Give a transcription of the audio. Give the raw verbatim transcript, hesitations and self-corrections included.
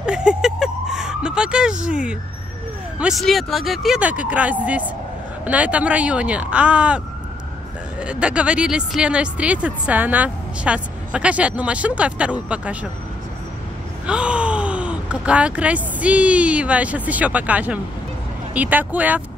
Ну покажи. Мы шли от логопеда как раз здесь, на этом районе. А договорились с Леной встретиться. Она сейчас... Покажи одну машинку, я вторую покажу. О, какая красивая! Сейчас еще покажем. И такой